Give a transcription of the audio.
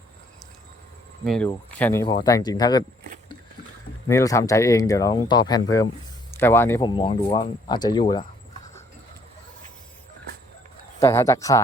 นี่ดูแค่นี้พอแต่จริงๆถ้าเกิด นี่เราทำใจเองเดี๋ยวเราต้องต่อแผ่นเพิ่ม แต่ว่าอันนี้ผมมองดูว่าอาจจะอยู่แล้ว แต่ถ้าจะขาย